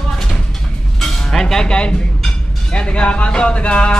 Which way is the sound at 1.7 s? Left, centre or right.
Left.